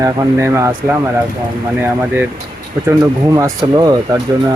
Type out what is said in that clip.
এখন নেমে আসলাম। আর এখন মানে আমাদের প্রচণ্ড ঘুম আসছিলো, তার জন্য।